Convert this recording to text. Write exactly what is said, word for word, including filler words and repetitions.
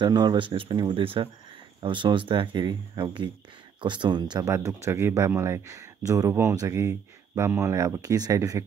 Nervousness पनि हुँदैछ। अब सोच्दाखेरि अब कि कस्तो हुन्छ, बा दुख्छ कि, बा मलाई ज्वरो पो आउँछ कि, बा मलाई अब के साइड इफेक्ट।